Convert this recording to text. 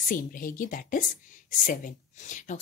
Same रहेगी, that is 7। Now.